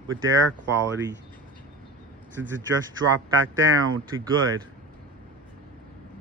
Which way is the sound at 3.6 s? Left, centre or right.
Right.